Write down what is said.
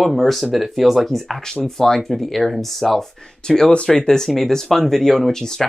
Immersive that it feels like he's actually flying through the air himself. To illustrate this, he made this fun video in which he strapped